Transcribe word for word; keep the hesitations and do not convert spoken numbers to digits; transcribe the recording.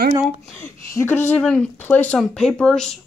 You know, you could just even place some papers.